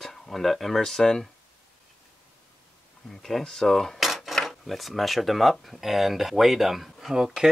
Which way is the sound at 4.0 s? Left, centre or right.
Centre.